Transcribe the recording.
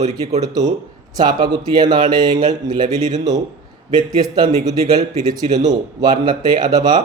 ഒരുക്കിക്കൊടുത്തു. ചാപ്പകുത്തിയ നാണയങ്ങൾ നിലവിലിരുന്നു. വ്യത്യസ്ത നികുതികൾ പിരിച്ചിരുന്നു. വർണ്ണത്തെ അഥവാ